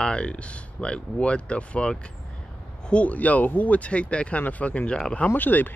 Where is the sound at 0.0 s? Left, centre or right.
Centre.